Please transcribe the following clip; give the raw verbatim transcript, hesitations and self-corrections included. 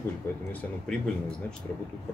Поэтому если оно прибыльное, значит, работают.